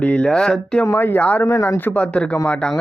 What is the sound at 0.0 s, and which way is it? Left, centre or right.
Speech, left.